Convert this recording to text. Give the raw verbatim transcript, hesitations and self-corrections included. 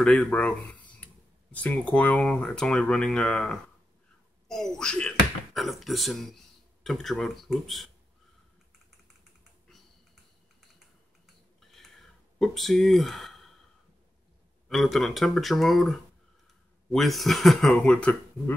Days, bro. Single coil. It's only running. Uh, oh shit! I left this in temperature mode. Oops. Whoopsie. I left it on temperature mode with with the.